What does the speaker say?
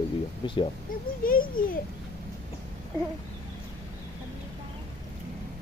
بیا بسیار.